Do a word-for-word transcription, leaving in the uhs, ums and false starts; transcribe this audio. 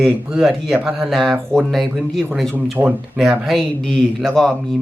ง เพื่อที่จะพัฒนาคนในพื้นที่คนในชุมชนนะครับให้ดีแล้วก็มี